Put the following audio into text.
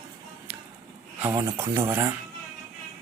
அவனை கொண்டு வரேன்.